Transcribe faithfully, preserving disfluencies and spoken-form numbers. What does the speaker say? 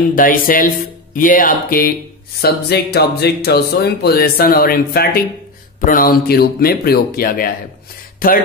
Thyself, ये आपके subject, object और सुपरइम्पोजिशन और एम्फेटिक प्रोनाउन के रूप में प्रयोग किया गया है। थर्ड।